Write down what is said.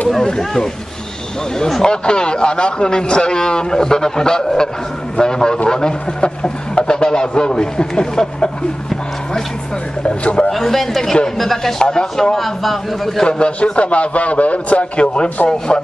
אוקיי, טוב. אוקיי, אנחנו נמצאים בנקודה. נעים מאוד, רוני. אתה בא לעזור לי. אין שום בעיה. ראובן, תגיד בבקשה להשאיר מעבר. כן, להשאיר את המעבר באמצע, כי עוברים פה.